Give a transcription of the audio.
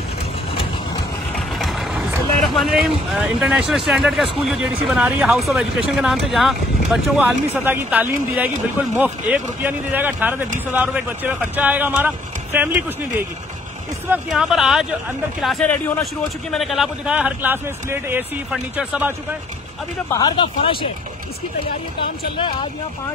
बिस्मिल्लाहिर्रहमानिर्रहीम। International standard का school जो जेडीसी बना रही है house of education के नाम से, जहां बच्चों को आलमी सतह की तालीम दी जाएगी बिल्कुल मुफ्त, एक रुपया नहीं दिया जाएगा। 18 से 20 हज़ार रुपये एक बच्चे का खर्चा आएगा हमारा, फैमिली कुछ नहीं देगी। इस वक्त यहाँ पर आज अंदर क्लासें रेडी होना शुरू हो चुकी है। मैंने कल आपको दिखाया हर क्लास में split, AC, furniture सब आ चुका है। अभी जो बाहर का फर्श है इसकी तैयारी काम चल रहा है। आज यहाँ 5